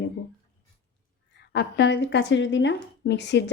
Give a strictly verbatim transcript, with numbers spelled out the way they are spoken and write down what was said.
নেব। আপনাদের কাছে যদি না মিক্সির।